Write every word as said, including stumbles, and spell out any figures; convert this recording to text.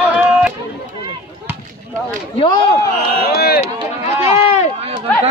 Yo. Terima kasih.